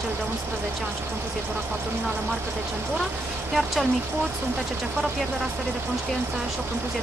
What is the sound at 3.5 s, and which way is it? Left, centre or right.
Speech, centre.